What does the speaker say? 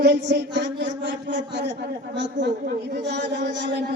గెలిచి కాంగ్రెస్ పార్టీలో మాకు ఇది కావాలి, అవి కావాలంటే.